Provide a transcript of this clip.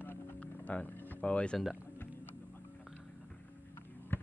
Paway sanda.